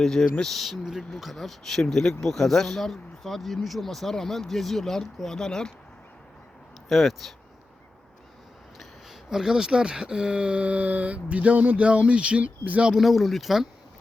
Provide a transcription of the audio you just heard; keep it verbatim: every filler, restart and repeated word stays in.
Söyleyeceğimiz Şimdilik bu kadar. Şimdilik bu kadar. İnsanlar saat yirmi üç olmasına rağmen geziyorlar, doğadalar. Evet. Arkadaşlar, eee, videonun devamı için bize abone olun lütfen.